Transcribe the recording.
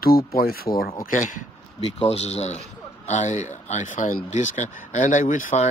2.4, okay, because I find this kind, and I will find.